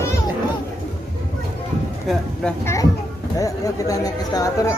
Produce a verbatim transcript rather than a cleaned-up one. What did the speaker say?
Ya, udah. Ayo, yuk kita naik eskalator yuk.